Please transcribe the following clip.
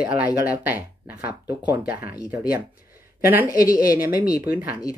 อะไรก็แล้วแต่นะครับ ทุกคนจะหา Ethereum ฉะนั้น ADA เนี่ยไม่มีพื้นฐาน